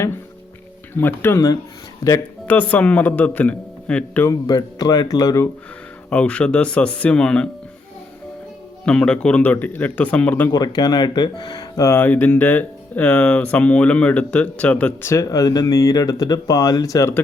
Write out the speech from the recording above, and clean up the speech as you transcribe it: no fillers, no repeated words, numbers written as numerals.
മറ്റൊന്ന്, രക്തസമ്മർദ്ദത്തിന് ഏറ്റവും ബെറ്ററായിട്ടുള്ളൊരു ഔഷധ സസ്യമാണ് നമ്മുടെ കുറുന്തോട്ടി. രക്തസമ്മർദ്ദം കുറയ്ക്കാനായിട്ട് ഇതിൻ്റെ സമൂലം എടുത്ത് ചതച്ച് അതിൻ്റെ നീരെടുത്തിട്ട് പാലിൽ ചേർത്ത്.